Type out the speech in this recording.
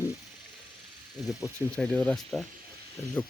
এই যে পশ্চিম সাইডেও রাস্তা।